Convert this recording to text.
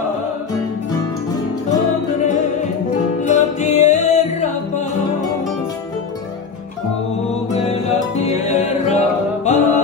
Sobre la tierra paz, sobre la tierra paz.